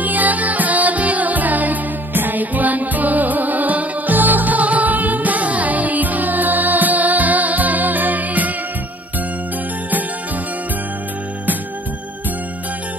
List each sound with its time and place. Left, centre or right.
0.0 s music: right